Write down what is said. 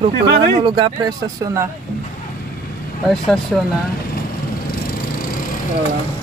Procurando um lugar para estacionar. Para estacionar. Pra lá.